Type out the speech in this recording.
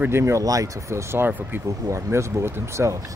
Dim your light to feel sorry for people who are miserable with themselves.